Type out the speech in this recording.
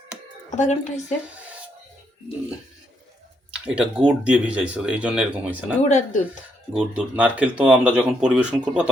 আধা ঘন্টা হয়েছে। এটা গুড় দিয়ে ভিজাইছো, এই জন্য এরকম হয়েছে না? গুড় আর দুধ। গুড় দুধ। নারকেল তো আমরা যখন পরিবেশন করবো।